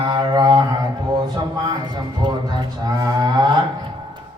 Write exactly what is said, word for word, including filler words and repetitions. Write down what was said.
อะระหะโตสัมมาสัมพุทธัสสะ